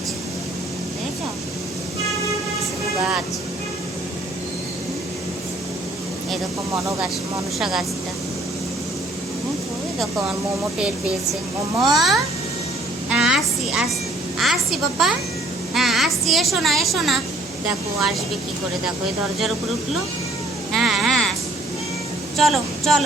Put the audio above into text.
দেখেছ শুধু গাছ। এরকম মনসা গাছটা। ওই দেখো আমার মোমো টের পেয়েছে। মোমো, হ্যাঁ আসছি আসছি আসছি বাবা, হ্যাঁ আসছি, এসো না এসো না। দেখো আসবে কি করে, দেখো এই দরজার উপর উঠলো। হ্যাঁ হ্যাঁ চলো চলো।